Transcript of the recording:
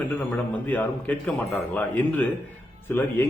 என்று நம்மிடம் வந்து யாரும் கேட்க மாட்டார்களா என்று சிலர்.